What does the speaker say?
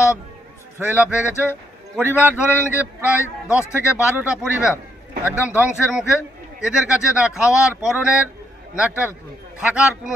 সয়লাব হয়ে গেছে। পরিবার ধরে নেন কি প্রায় 10 থেকে 12টা পরিবার একদম ধ্বংসের মুখে। এদের কাছে না খাওয়ার পরনের না একটা থাকার কোনো।